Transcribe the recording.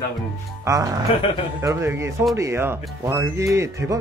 아, 여러분들 여기 서울이에요. 와, 여기 대박.